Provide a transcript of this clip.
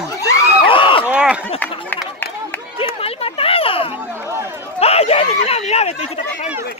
¡Oh! ¡Qué mal matada! ¡Ay, Jenny, mira, mira! Te está pasando, ve.